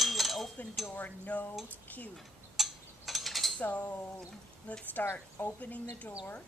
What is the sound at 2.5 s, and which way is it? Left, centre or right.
Mechanisms, centre.